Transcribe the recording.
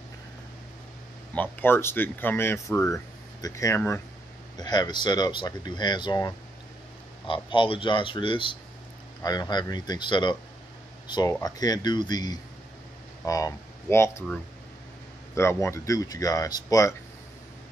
My parts didn't come in for the camera to have it set up so I could do hands-on. I apologize for this. I don't have anything set up, so I can't do the walkthrough that I want to do with you guys. But